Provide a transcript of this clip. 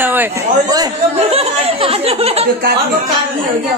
ओए। त्यो काट्ने।